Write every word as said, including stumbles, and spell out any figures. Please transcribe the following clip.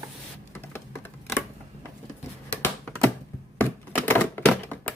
(no speech)